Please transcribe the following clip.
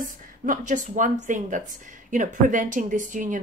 Not just one thing that's, you know, preventing this union.